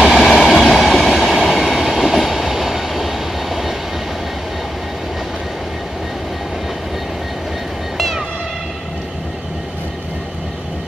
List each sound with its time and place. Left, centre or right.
0.0 s train: centre